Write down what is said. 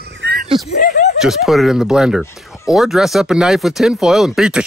Just put it in the blender. Or dress up a knife with tinfoil and beat the